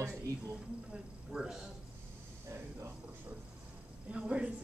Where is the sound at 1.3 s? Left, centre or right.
Centre.